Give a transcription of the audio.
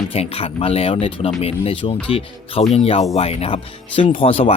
แข่งขันมาแล้วในทัวร์นาเมนต์ในช่วงที่เขายังเยาว์วัยนะครับ ซึ่งพรสวรรค์